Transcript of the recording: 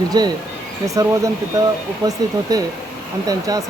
विजय हे सर्वजण तिथं उपस्थित होते आणि त्यांच्या.